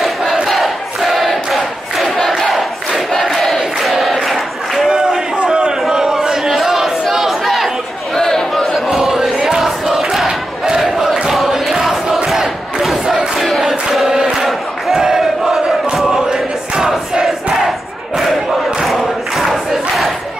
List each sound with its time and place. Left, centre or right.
0.0 s crowd: centre
4.8 s a sound: centre
8.2 s chatter: centre
8.8 s chant: centre
9.6 s crowd: centre
11.2 s a sound: centre
12.3 s crowd: centre
13.5 s chant: centre
14.3 s crowd: centre
17.6 s crowd: centre